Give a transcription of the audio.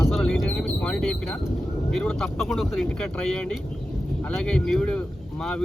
Masala late అయినా మీకు quantity చెప్పిన, మీరు కూడా తప్పకుండా ఒకసారి ఇంటికాడ ట్రై చేయండి. అలాగే మీ వీడియో మా.